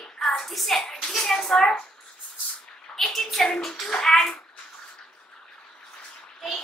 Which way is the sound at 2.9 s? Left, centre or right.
Centre.